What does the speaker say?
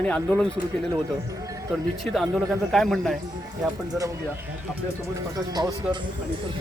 आंदोलन सुरू केलेलं होतं. तर निश्चित आंदोलकांचं काय म्हणणं आहे हे आपण जरा बघूया. आपल्यासोबत प्रकाश पावसकर आणि इतर.